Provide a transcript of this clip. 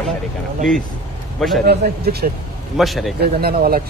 شریکه، پلیز مه شریک. جګ شي. مه شریکه. نه نه، ولا.